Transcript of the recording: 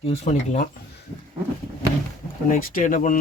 Use பண்ணிக்கலாம். இப்போ next என்ன பண்ணணும்?